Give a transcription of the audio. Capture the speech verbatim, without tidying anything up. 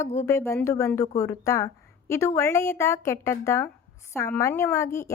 ಗೂಬೆ ಬಂದು ಬಂದು ಕೂರುತ್ತಾ? ಇದು ಒಳ್ಳೆಯದಾ ಕೆಟ್ಟದ್ದಾ? ಸಾಮಾನ್ಯವಾಗಿ.